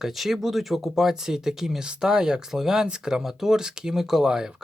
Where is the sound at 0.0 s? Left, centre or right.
Centre.